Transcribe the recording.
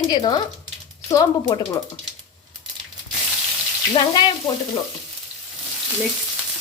செஞ்சதும் சோம்பு போட்டுக்கணும், வெங்காயம் போட்டுக்கணும். நெக்ஸ்ட்.